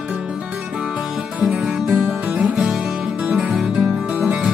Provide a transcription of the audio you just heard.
(no speech)